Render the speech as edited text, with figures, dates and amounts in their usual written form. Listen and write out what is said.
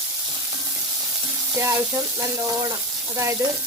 അത്യാവശ്യം നല്ലോണം, അതായത്